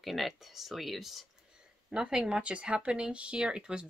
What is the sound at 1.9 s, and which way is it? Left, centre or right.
Speech, centre.